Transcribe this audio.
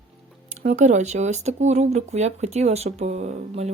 Ну, коротше, ось таку рубрику я б хотіла, щоб малювати.